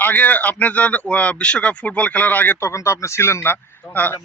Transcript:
আগে আপনি যখন বিশ্বকাপ ফুটবল খেলার আগে তখন তো আপনি ছিলেন না।